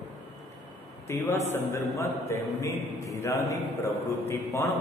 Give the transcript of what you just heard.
તેવા સંદર્ભમાં તેમની ધિરાણની પ્રવૃત્તિ પણ.